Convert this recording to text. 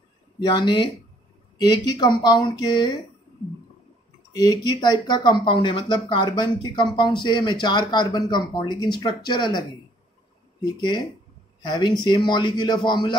यानी एक ही कंपाउंड के, एक ही टाइप का कंपाउंड है, मतलब कार्बन के कंपाउंड सेम है, चार कार्बन कंपाउंड, लेकिन स्ट्रक्चर अलग है, ठीक है। Having same molecular formula.